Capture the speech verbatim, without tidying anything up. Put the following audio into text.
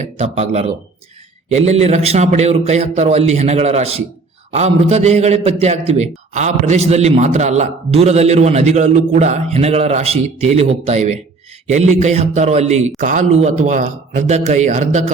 ತಪ್ಪಾಗ್ಲಾರ್ದು. ಎಲ್ಲೆಲ್ಲಿ ರಕ್ಷಣಾ ಪಡೆಯವರು ಕೈ ಹಾಕ್ತಾರೋ ಅಲ್ಲಿ ಹೆಣಗಳ ರಾಶಿ, ಆ ಮೃತದೇಹಗಳೇ ಪತ್ತೆ ಆಗ್ತಿವೆ. ಆ ಪ್ರದೇಶದಲ್ಲಿ ಮಾತ್ರ ಅಲ್ಲ, ದೂರದಲ್ಲಿರುವ ನದಿಗಳಲ್ಲೂ ಕೂಡ ಹೆಣಗಳ ರಾಶಿ ತೇಲಿ ಹೋಗ್ತಾ ಇವೆ. ಎಲ್ಲಿ ಕೈ ಹಾಕ್ತಾರೋ ಅಲ್ಲಿ ಕಾಲು ಅಥವಾ ಅರ್ಧ ಕೈ, ಅರ್ಧ.